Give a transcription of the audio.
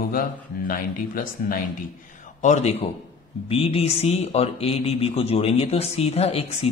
होगा 90 प्लस 90। और देखो BDC और ADB को जोड़ेंगे तो सीधा एक सीधा।